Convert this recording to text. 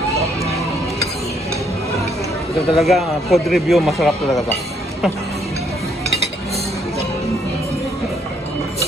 Ito talaga, food review, masarap talaga to.